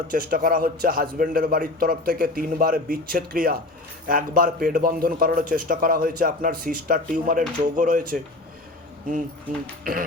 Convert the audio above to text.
চেষ্টা করা হচ্ছে। হাজব্যান্ডের বাড়ির তরফ থেকে তিনবার বিচ্ছেদ ক্রিয়া, একবার পেট বন্ধন করারও চেষ্টা করা হয়েছে। আপনার সিস্টার টিউমারের যোগও রয়েছে। হুম হুম।